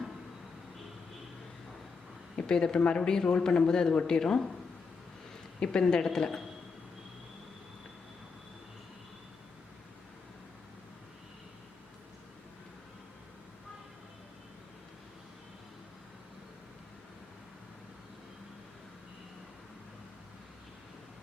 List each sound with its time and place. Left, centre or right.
2.3 s speech: left
5.5 s speech: left